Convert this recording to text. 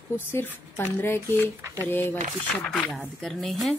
को सिर्फ 15 के पर्यायवाची शब्द याद करने हैं।